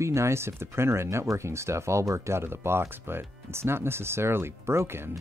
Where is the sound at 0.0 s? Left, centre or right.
Right.